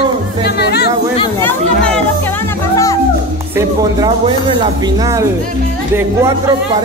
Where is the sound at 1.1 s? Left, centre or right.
Centre.